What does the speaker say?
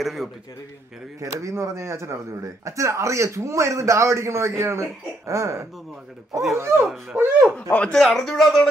കിരവി എന്ന് പറഞ്ഞു കഴിഞ്ഞാൽ അച്ഛൻ അറിഞ്ഞൂടെ? അച്ഛൻ അറിയാ, ചുമ്മാ ഇരുന്ന് ഡാവടിക്കണമൊക്കെയാണ്. അച്ഛൻ അറിഞ്ഞൂടാത്താണ്.